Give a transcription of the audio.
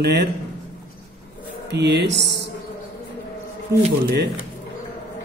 এর পিএইচ 2 হলে।